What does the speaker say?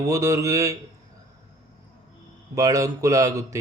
ಓದೋರಿಗೆ ಭಾಳ ಅನುಕೂಲ ಆಗುತ್ತೆ.